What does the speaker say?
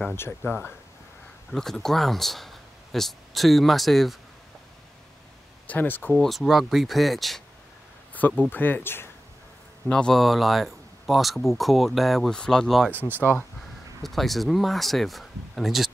Go and check that. Look at the grounds. There's two massive tennis courts, rugby pitch, football pitch, another like basketball court there with floodlights and stuff. This place is massive, and they just